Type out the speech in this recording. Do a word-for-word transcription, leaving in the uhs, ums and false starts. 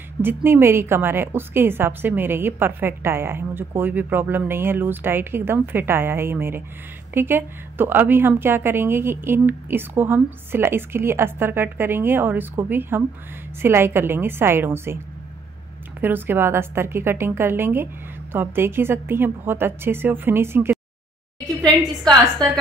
जितनी मेरी कमर है उसके हिसाब से मेरे ये परफेक्ट आया है, मुझे कोई भी प्रॉब्लम नहीं है लूज़ टाइट की, एकदम फिट आया है ये मेरे, ठीक है। तो अभी हम क्या करेंगे कि इन इसको हम सिलाई, इसके लिए अस्तर कट करेंगे और इसको भी हम सिलाई कर लेंगे साइडों से, फिर उसके बाद अस्तर की कटिंग कर लेंगे। तो आप देख ही सकती हैं बहुत अच्छे से और फिनिशिंग के। देखिए फ्रेंड्स, इसका अस्तर।